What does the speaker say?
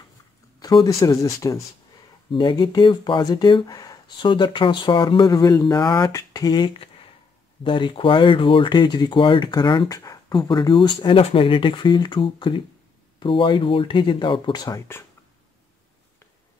through this resistance, negative, positive, so the transformer will not take the required voltage, required current to produce enough magnetic field to provide voltage in the output side.